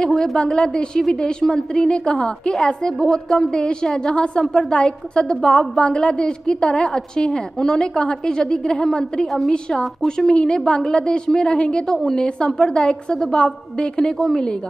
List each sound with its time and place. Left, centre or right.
0.0 s a woman's voice: left
11.9 s a woman's voice: centre
12.2 s a woman's voice: left